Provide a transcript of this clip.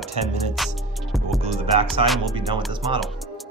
10 minutes, we'll glue the backside and we'll be done with this model.